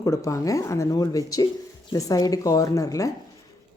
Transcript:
கொடுப்பாங்க. அந்த நூல் வச்சு இந்த சைடு கார்னரில்.